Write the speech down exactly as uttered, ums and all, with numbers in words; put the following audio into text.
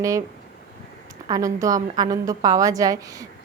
আনন্দ আনন্দ পাওয়া যায়।